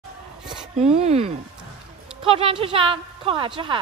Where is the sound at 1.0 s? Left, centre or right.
Right.